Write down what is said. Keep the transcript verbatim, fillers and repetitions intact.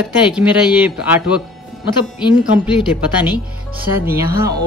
लगता है कि मेरा ये आर्टवर्क मतलब इनकम्प्लीट है, पता नहीं शायद यहाँ।